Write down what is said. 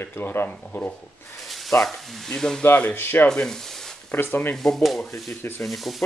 Кілограм гороху. Так, йдемо далі. Ще один представник бобових, яких я сьогодні купив.